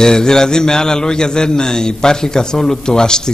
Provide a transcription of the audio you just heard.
Δηλαδή με άλλα λόγια δεν υπάρχει καθόλου το